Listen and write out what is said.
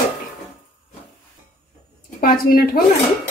5 minute हो गए हैं।